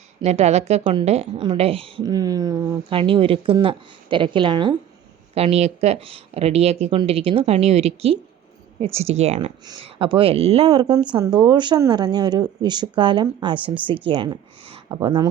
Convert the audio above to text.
എന്നിട്ട് അതൊക്കെ കൊണ്ട് നമ്മുടെ കണി ഒരുക്കുന്ന തിരക്കിലാണ്. കണിയൊക്കെ റെഡിയാക്കിക്കൊണ്ടിരിക്കുന്നു. കണി ഒരുക്കി വെച്ചിരിക്കുകയാണ്. അപ്പോൾ എല്ലാവർക്കും സന്തോഷം നിറഞ്ഞ ഒരു വിഷുക്കാലം ആശംസിക്കുകയാണ്. അപ്പോൾ നമുക്ക്.